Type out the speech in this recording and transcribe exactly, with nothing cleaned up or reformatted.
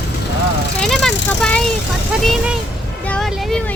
એને મને કપાઈ પથ્થરી નહીં દવા લેવી હોય.